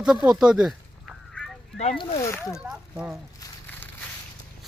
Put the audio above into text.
पोत ते. दामून आहे वाटतं. हा.